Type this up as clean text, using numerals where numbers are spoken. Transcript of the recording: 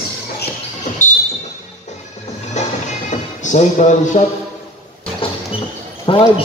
Same ball shot. 5.